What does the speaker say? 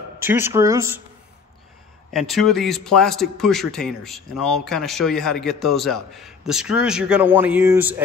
Two screws and two of these plastic push retainers, and I'll kind of show you how to get those out. The screws, you're going to want to use.